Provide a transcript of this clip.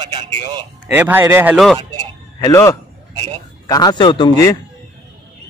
पहचानती हो? ए भाई रे, हेलो हेलो, कहाँ से हो तुम जी?